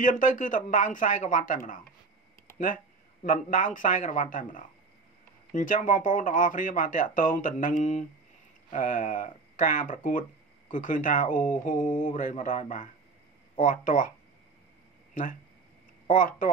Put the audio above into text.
នទៅគឺដណ្ដើមខ្សែក្រវ៉ាត់តែម្ដងណា ដណ្ដើមខ្សែក្រវ៉ាត់តែម្ដង។ អញ្ចឹងបងប្អូនទាំងអស់គ្នា បាទ តាក់ទងទៅនឹងអឺការប្រកួត គឺឃើញថាអូហូប្រិយមកហើយ បាទ អស់ទាស់ណា អស់ទាស់។